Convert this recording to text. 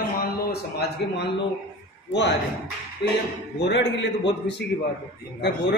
मान लो, समाज के मान लो, वो आ रहे हैं। तो ये बोराड़ के लिए तो बहुत खुशी की बात है।